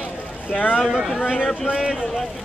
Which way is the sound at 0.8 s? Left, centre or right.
Centre.